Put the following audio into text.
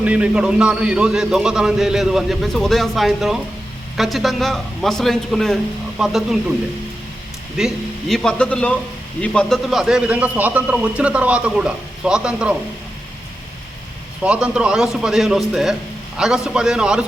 నేను ఇక్కడ ఉన్నాను, ఈరోజు ఏ దొంగతనం చేయలేదు అని చెప్పేసి ఉదయం సాయంత్రం ఖచ్చితంగా మస్టరించుకునే పద్ధతి ఉంటుండే. ఈ పద్ధతిలో అదేవిధంగా స్వాతంత్రం వచ్చిన తర్వాత కూడా స్వాతంత్రం ఆగస్టు 15 వస్తే ఆగస్టు 15 6.